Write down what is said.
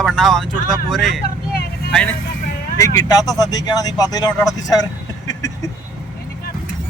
പെണ്ണാ വാങ്ങിച്ചു കൊടുത്താ പോരെ? അതിന് നീ കിട്ടാത്ത സദ്യക്കാണ് നീ 10 കിലോമീറ്റർ നടത്തിച്ചവരെ.